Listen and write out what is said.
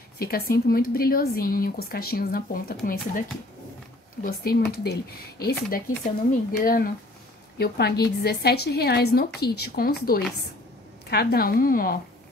Fica sempre muito brilhosinho, com os cachinhos na ponta com esse daqui. Gostei muito dele. Esse daqui, se eu não me engano, eu paguei R$ 17 no kit com os dois. Cada um, ó.